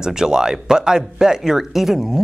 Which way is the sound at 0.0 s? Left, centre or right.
Centre.